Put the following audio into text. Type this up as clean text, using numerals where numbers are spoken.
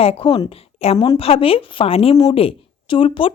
এখন এমনভাবে ফানি মুডে চুলপট।